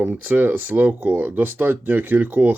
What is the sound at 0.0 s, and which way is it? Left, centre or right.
Speech, right.